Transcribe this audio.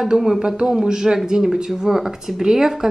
Думаю, потом уже где-нибудь в октябре, в